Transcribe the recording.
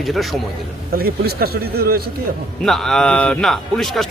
যেটা সময় দিলেন। তাহলে কি পুলিশ কাস্টডিতে রয়েছে কি এখন? না, পুলিশ।